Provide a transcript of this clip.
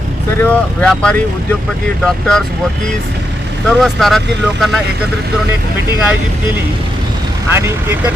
सर्व व्यापारी, उद्योगपती, डॉक्टर्स, वकील, सर्व स्तरातील लोकांना एकत्रित करून एक मीटिंग आयोजित केली आणि एकत्रित.